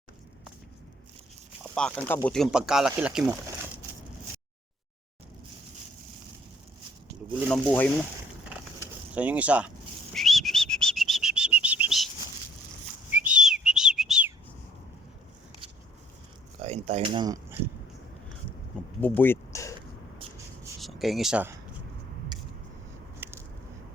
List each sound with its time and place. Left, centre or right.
1.7 s speech: centre
7.4 s speech: centre
8.8 s a sound: centre
10.1 s bird: centre
13.1 s whistle: centre
16.6 s speech: right
18.9 s a sound: centre
20.8 s speech: centre
23.2 s a sound: centre